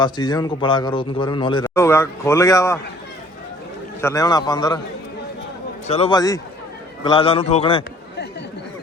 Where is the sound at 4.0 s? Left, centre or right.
Centre.